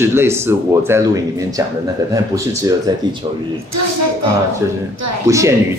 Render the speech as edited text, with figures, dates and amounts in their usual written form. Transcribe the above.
是类似我在录影里面讲的那个，但不是只有在地球日。对对对，啊，就是不限于。